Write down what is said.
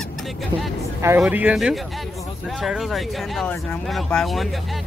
All right, what are you going to do? The turtles are $10 and I'm going to buy one.